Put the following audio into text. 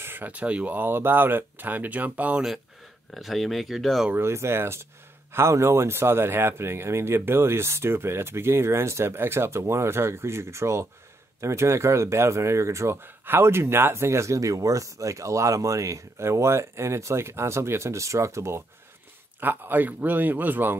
I tell you all about it. Time to jump on it. That's how you make your dough really fast. How no one saw that happening. I mean, the ability is stupid. At the beginning of your end step, exile up to one other target creature you control. Then return that card to the battlefield under your control. How would you not think that's going to be worth, like, a lot of money? Like, what? And it's, like, on something that's indestructible. Like, really, what is wrong?